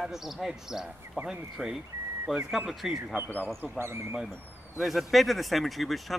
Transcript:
That little hedge there, behind the tree. Well, there's a couple of trees we've had put up. I'll talk about them in a moment. There's a bit of the cemetery which kind